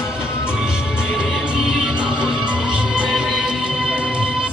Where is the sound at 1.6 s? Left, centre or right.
Centre.